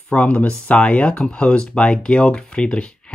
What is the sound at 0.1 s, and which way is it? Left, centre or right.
Speech, left.